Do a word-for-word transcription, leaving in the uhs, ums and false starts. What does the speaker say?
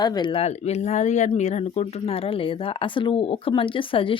వెళ్ళాలి వెళ్ళాలి అని మీరు అనుకుంటున్నారా లేదా? అసలు ఒక మంచి సజెషన్.